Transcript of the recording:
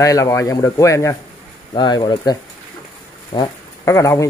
Đây là bò vàng bò đực của em nha. Đây bò đực đây. Đó, rất là đông.